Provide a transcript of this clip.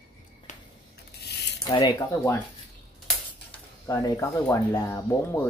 Coi đây có cái hoành, coi đây có cái hoành là 40.